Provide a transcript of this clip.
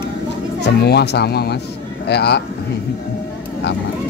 Semua sama, Mas. Sama.